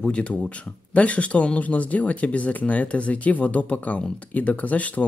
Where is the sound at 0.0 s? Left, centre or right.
Left.